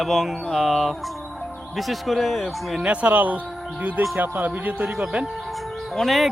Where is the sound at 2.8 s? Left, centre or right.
Right.